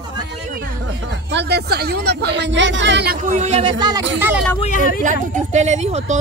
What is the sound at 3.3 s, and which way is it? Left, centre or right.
Speech, right.